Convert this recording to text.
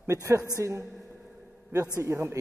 Mit 14 wird sie ihrem